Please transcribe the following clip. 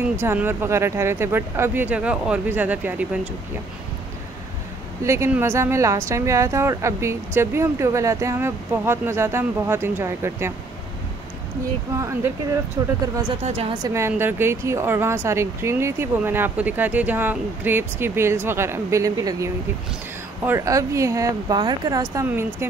जानवर वगैरह ठहरे थे, बट अब ये जगह और भी ज़्यादा प्यारी बन चुकी है। लेकिन मज़ा हमें लास्ट टाइम भी आया था और अब भी जब भी हम ट्यूबवेल आते हैं हमें बहुत मज़ा आता है, हम बहुत इंजॉय करते हैं। ये एक वहाँ अंदर की तरफ छोटा दरवाज़ा था जहाँ से मैं अंदर गई थी और वहाँ सारी ग्रीनरी थी, वो मैंने आपको दिखाई थी, जहाँ ग्रेप्स की बेल्स वगैरह बेलें भी लगी हुई थी। और अब ये है बाहर का रास्ता, मीन्स के।